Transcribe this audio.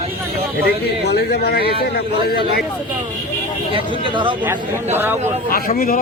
এটা কি কলেজে মারা গেছে না কলেজে বাইরে? আসামি ধরা।